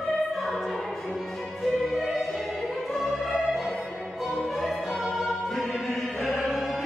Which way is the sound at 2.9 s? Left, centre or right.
Centre.